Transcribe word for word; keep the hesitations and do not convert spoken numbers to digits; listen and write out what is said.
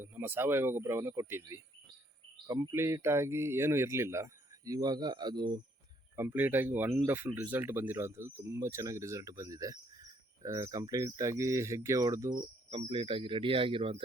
ನಮ್ಮ ಸಾವಯವ ಗೊಬ್ಬರವನ್ನು ಕೊಟ್ಟಿದ್ವಿ. ಕಂಪ್ಲೀಟಾಗಿ ಏನೂ ಇರಲಿಲ್ಲ. ಇವಾಗ ಅದು ಕಂಪ್ಲೀಟಾಗಿ ವಂಡರ್ಫುಲ್ ರಿಸಲ್ಟ್ ಬಂದಿರುವಂಥದ್ದು, ತುಂಬ ಚೆನ್ನಾಗಿ ರಿಸಲ್ಟ್ ಬಂದಿದೆ. ಕಂಪ್ಲೀಟಾಗಿ ಹೆಗ್ಗೆ ಹೊಡೆದು ಕಂಪ್ಲೀಟಾಗಿ ರೆಡಿಯಾಗಿರುವಂಥ.